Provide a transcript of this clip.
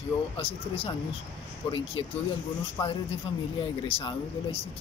Hace 3 años por inquietud de algunos padres de familia egresados de la institución.